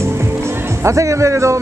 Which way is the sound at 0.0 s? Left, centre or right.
Right.